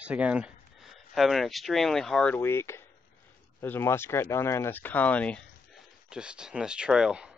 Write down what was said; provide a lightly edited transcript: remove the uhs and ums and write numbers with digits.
Again, having an extremely hard week. There's a muskrat down there in this colony, just in this trail.